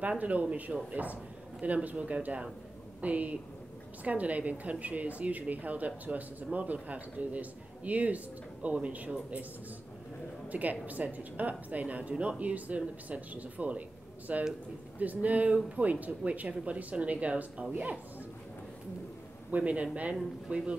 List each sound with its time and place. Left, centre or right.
0.2 s speech: right
10.5 s speech: right
19.5 s speech: right